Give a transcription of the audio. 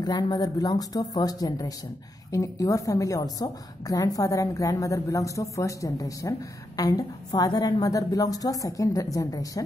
Grandmother belongs to a first generation. In your family also, grandfather and grandmother belongs to a first generation and father and mother belongs to a second generation.